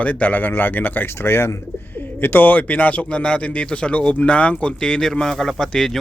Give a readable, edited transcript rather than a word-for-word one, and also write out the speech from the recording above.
Talagang lagi naka-extra yan. Ito, ipinasok na natin dito sa loob ng container, mga kalapatid. Yung